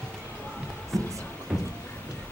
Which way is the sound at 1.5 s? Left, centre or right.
Centre.